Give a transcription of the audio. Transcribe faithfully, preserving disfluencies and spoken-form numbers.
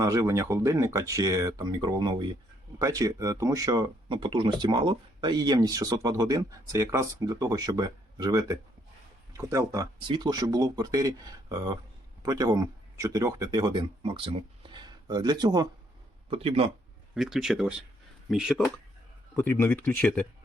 Живлення холодильника чи там мікроволнової печі, е, тому що, ну, потужності мало, та і ємність шістсот ват годин — це якраз для того, щоб живити котел та світло, щоб було в квартирі е, протягом чотирьох-п'яти годин максимум. Е, Для цього потрібно відключити ось мій щиток, потрібно відключити.